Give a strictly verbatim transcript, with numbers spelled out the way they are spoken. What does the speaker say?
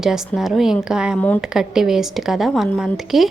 చేస్తున్నారు. ఇంకా అమౌంట్ కట్టి వేస్ట్ కదా వన్ మంత్కి.